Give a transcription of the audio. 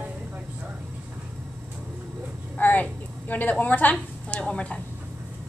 All right, you want to do that one more time? We'll do it one more time.